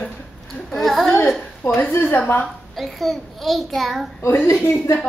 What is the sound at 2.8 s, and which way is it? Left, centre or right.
A child's voice, centre.